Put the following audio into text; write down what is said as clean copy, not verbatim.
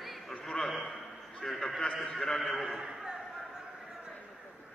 Ажмурат, Северокавказский федеральный округ.